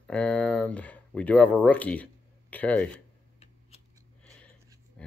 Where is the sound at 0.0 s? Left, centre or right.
Centre.